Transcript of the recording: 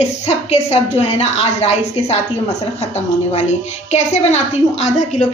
सब के सब जो है ना आज राइस के साथ ये मसर ख़त्म होने वाले हैं। कैसे बनाती हूँ, आधा किलो।